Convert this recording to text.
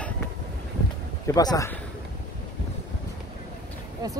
¿Qué pasa? Es